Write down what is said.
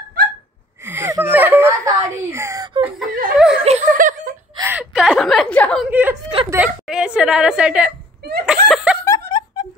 शर्मा साड़ी। कल मैं जाऊंगी उसको देख। ये शरारा सेट है।